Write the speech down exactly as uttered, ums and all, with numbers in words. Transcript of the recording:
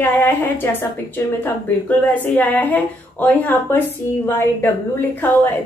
आया है, जैसा पिक्चर में था बिल्कुल वैसे ही आया है। और यहाँ पर सी वाई डब्ल्यू लिखा हुआ है।